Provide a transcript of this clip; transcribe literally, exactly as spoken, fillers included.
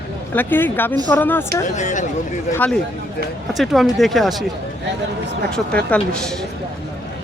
এটা কি গাভিন করানো আছে? খালি। আচ্ছা, একটু আমি দেখে আসি। একশো তেতাল্লিশ।